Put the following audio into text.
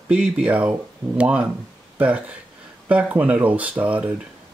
BBL1 back when it all started.